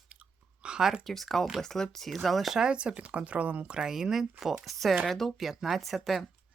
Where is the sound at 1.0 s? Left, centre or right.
Centre.